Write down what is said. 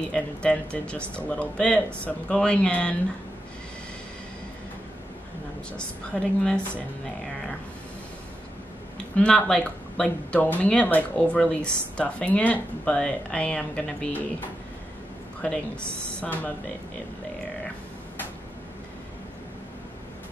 Indented just a little bit. So I'm going in and I'm just putting this in there. I'm not like doming it, like overly stuffing it, but I am gonna be putting some of it in there.